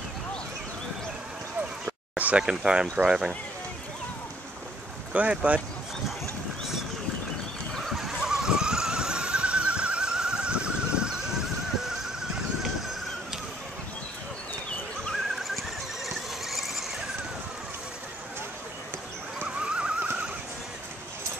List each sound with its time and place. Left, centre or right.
2.1 s a sound: right
2.4 s speech: centre
5.1 s speech: right
7.7 s neigh: centre
8.0 s vehicle: centre
16.4 s squeal: centre
19.4 s horse: centre